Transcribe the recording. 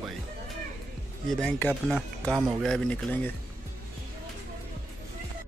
भाई ये बैंक का अपना काम हो गया, अभी निकलेंगे।